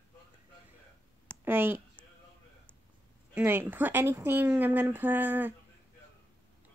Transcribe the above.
Like put anything I'm gonna put.